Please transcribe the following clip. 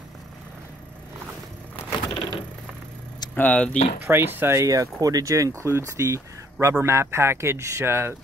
The price I quoted you includes the rubber mat package,